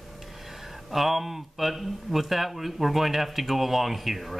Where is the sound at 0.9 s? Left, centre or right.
Centre.